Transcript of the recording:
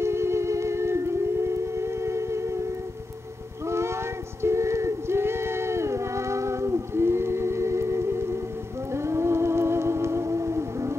Hearts to dare and do the